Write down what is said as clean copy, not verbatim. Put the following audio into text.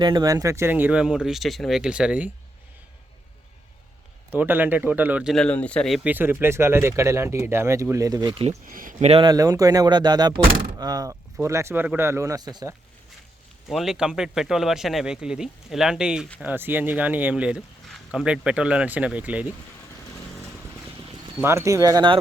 రెండు manufacturing, 23 registration vehicle sir ఇది. Total అంటే టోటల్ ఒరిజినల్ ఉంది సార్. ఏ పీసు రిప్లేస్ కాలేదు, ఎక్కడ ఎలాంటి డ్యామేజ్ కూడా లేదు వెహికల్. మీరు ఏమైనా లోన్కి అయినా కూడా దాదాపు 4 ల్యాక్స్ వరకు కూడా లోన్ వస్తుంది sir. Only complete petrol version vehicle ఇది. ఎలాంటి సిఎన్జి కానీ ఏం లేదు. కంప్లీట్ పెట్రోల్లో నడిచిన వెహికల్ ఇది. మారుతి వ్యాగనార్.